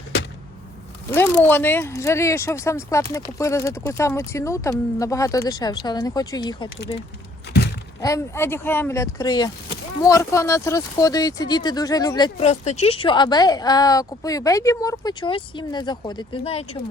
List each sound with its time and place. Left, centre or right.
1.5 s speech: centre
7.5 s a sound: left
8.0 s speech: centre